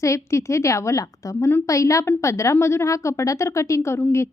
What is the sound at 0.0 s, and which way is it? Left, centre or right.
A woman's voice, left.